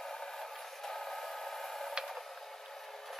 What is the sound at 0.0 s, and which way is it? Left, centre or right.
Vehicle, centre.